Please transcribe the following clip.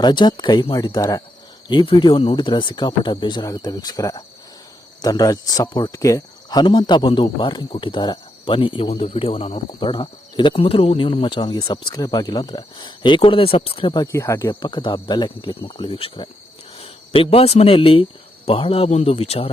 ರಜತ್ ಕೈ ಮಾಡಿದ್ದಾರೆ. ಈ ವಿಡಿಯೋ ನೋಡಿದ್ರೆ ಸಿಕ್ಕಾಪಟ್ಟೆ ಬೇಜಾರಾಗುತ್ತೆ ವೀಕ್ಷಕರೇ. ಧನರಾಜ್ ಸಪೋರ್ಟ್ಗೆ ಹನುಮಂತ ಬಂದು ವಾರ್ನಿಂಗ್ ಕೊಟ್ಟಿದ್ದಾರೆ. ಬನ್ನಿ, ಈ ಒಂದು ವಿಡಿಯೋವನ್ನು ನೋಡ್ಕೊಂಡ್ ಬರೋಣ. ಇದಕ್ಕೆ ಮೊದಲು ನೀವು ನಮ್ಮ ಚಾನಲ್ಗೆ ಸಬ್ಸ್ಕ್ರೈಬ್ ಆಗಿಲ್ಲ ಅಂದ್ರೆ ಈ ಕೂಡಲೇ ಸಬ್ಸ್ಕ್ರೈಬ್ ಆಗಿ, ಹಾಗೆ ಪಕ್ಕದ bell icon click ಮಾಡ್ಕೊಳ್ಳಿ ವೀಕ್ಷಕರೇ. ಬಿಗ್ ಬಾಸ್ ಮನೆಯಲ್ಲಿ ಬಹಳ ಒಂದು ವಿಚಾರ.